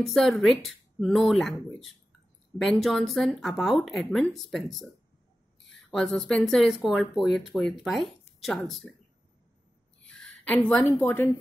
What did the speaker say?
Spenser writ no language. Ben Jonson about Edmund Spenser. Also, Spenser is called poet's poet by Charles Lamb. And one important